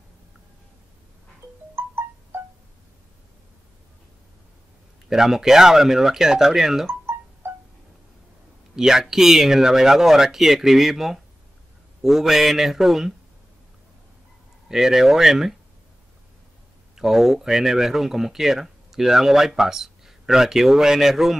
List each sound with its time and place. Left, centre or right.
1.8 s wind chime: right
5.1 s speech: centre
6.9 s music: right
8.7 s speech: centre
14.7 s speech: centre
16.9 s speech: centre